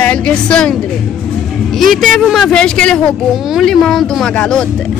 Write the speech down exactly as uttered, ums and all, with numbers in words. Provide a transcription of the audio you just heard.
Alexandre. E teve uma vez que ele roubou um limão de uma garota.